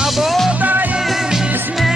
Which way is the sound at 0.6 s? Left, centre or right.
Right.